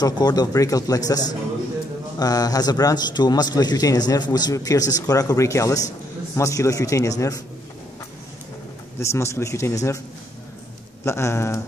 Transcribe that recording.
Cord of brachial plexus has a branch to musculocutaneous nerve, which pierces coracobrachialis. Musculocutaneous nerve. This musculocutaneous nerve.